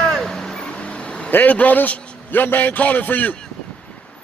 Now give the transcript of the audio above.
Hey, brothers, young man calling for you.